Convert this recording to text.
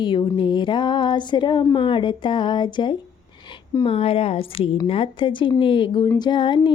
ગોપીઓને રાસ રમાડતા જાય, મારા શ્રીનાથજીને ગુંજાની.